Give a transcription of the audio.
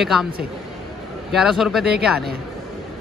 काम से 1100 रुपये दे के आने हैं।